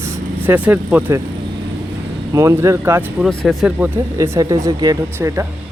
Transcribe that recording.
শেষের পথে, মন্দিরের কাজ পুরো শেষের পথে। এই সাইডে যে গেট হচ্ছে এটা।